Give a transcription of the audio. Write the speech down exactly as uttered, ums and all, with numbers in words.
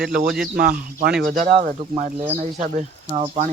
એટલે ઓજીતમાં પાણી વધારે આવે ટૂંકમાં, એટલે એના હિસાબે પાણી.